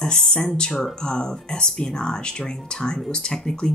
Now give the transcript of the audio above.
A center of espionage during the time. It was technically